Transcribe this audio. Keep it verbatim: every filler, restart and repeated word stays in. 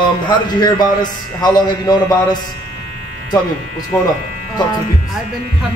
Um, how did you hear about us? How long have you known about us? Tell me what's going on. Talk to the people. Um, I've been coming.